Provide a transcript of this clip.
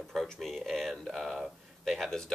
Approached me, and they had this.